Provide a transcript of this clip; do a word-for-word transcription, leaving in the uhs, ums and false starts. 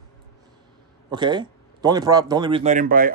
Okay. The only problem, the only reason I didn't buy